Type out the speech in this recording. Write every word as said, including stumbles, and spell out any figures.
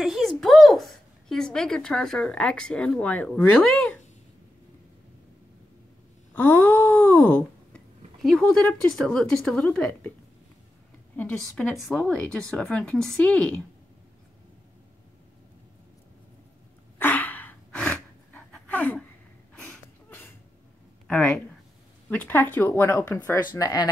He's both! He's Mega Charizard X and Y. Really? Oh. Can you hold it up just a little, just a little bit? And just spin it slowly, just so everyone can see. All right. Which pack do you want to open first? And, and